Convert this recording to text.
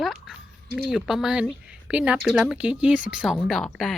มีอยู่ประมาณพี่นับดูแล้วเมื่อกี้22ดอกได้